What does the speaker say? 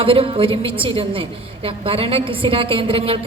എല്ലാവരും ഒരുമിച്ചിരുന്ന് ഭരണസിരാ കേന്ദ്രങ്ങൾക്ക്.